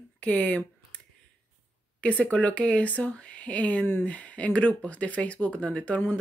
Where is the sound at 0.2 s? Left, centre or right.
Left.